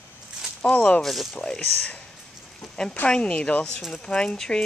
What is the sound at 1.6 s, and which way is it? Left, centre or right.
Speech, left.